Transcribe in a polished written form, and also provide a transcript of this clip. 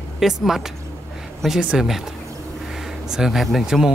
เอสมัต ไม่ใช่เซอร์แมท เซอร์แมท1 ชั่วโมง